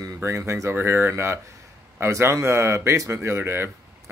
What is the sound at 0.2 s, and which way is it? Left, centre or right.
Speech, right.